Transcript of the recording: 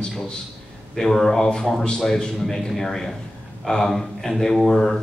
Minstrels. They were all former slaves from the Macon area. And they were